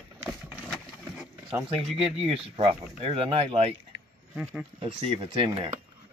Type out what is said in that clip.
Some things you get used to proper. There's a nightlight. Let's see if it's in there.